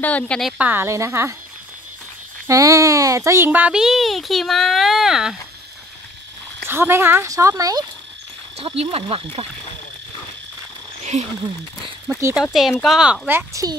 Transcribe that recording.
เดินกันในป่าเลยนะคะ แหมเจ้าหญิงบาร์บี้ขี่มา ชอบไหมคะ ชอบไหม ชอบยิ้มหวานๆก่อน เมื่อกี้เจ้าเจมก็แวะฉี่